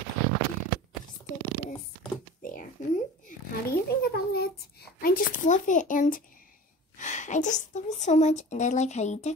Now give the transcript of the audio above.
Stick this there. How do you think about it? I just love it, and I just love it so much, and I like how you decorate.